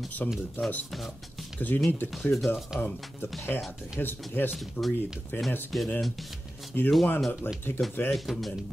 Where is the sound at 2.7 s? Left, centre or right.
Centre.